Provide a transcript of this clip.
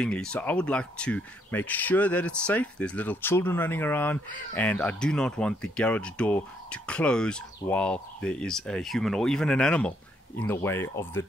So I would like to make sure that it's safe. There's little children running around, and I do not want the garage door to close while there is a human or even an animal in the way of the